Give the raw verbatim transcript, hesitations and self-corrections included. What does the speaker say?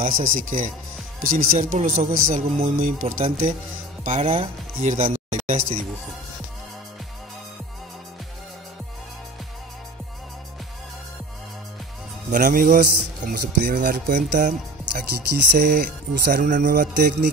Así que pues iniciar por los ojos es algo muy muy importante para ir dando vida a este dibujo. Bueno amigos, como se pudieron dar cuenta, aquí quise usar una nueva técnica.